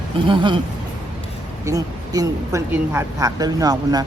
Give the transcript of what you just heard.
กิน เพิ่นกินผัดผักเด้อพี่น้อง เพิ่นนะ